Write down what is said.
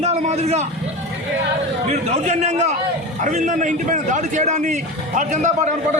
మాదిరిగా మీరు దౌర్జన్యంగా అరవింద్ అన్న ఇంటిపైన దాడి చేయడాన్ని భారతీయ జనతా పార్టీ అనుకుంటున్నారు.